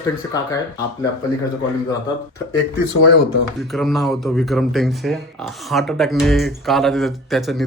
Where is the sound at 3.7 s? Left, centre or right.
Centre.